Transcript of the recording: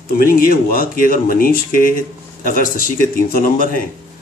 तो मीनिंग ये हुआ कि अगर शशि के 300 नंबर हैं।